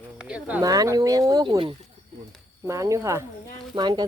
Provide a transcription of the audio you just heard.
หมานอยู่หุ่นหมานอยู่ค่ะหมานกัน